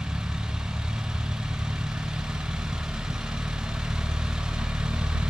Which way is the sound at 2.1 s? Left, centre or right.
Centre.